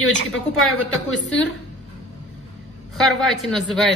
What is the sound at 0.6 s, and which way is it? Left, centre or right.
Speech, centre.